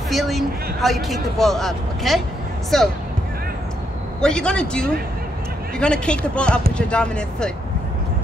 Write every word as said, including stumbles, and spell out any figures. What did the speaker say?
Feeling how you kick the ball up, okay? So what you're gonna do, you're gonna kick the ball up with your dominant foot.